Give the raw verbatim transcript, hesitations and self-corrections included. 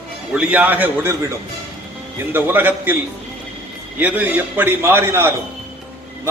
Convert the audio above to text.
ஒளியாக ஒளிர்விடும். இந்த உலகத்தில் எது எப்படி மாறினாலும்.